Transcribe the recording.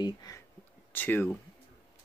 2.